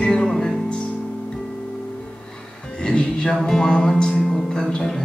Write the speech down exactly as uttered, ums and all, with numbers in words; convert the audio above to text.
Lvic. Ježíš a Mohamed si otevřeli.